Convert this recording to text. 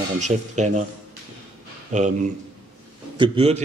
Dann Cheftrainer. Gebürtig.